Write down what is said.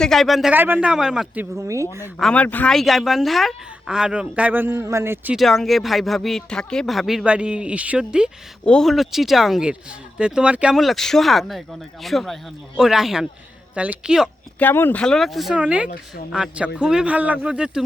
গাইবান্ধা, গাইবান্ধা আমার মাতৃভূমি। আমার ভাই গাইবান্ধার, আর গাইবান্ধা মানে চিটাঙ্গে ভাই ভাবি থাকে, ভাবির বাড়ি ঈশ্বরদী, ও হলো চিটাঙ্গের। তো তোমার কেমন লাগছে সোহাগ? ও রায়হান, তাহলে কি কেমন ভালো লাগতেছে অনেক? আচ্ছা, খুবই ভালো লাগলো যে তুমি।